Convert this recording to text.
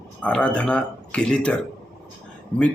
आराधना केली तर मी.